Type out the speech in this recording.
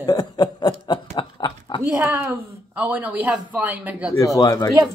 We have... Oh, wait, no, we have Flying Mechagodzilla. We have Flying Mechagodzilla.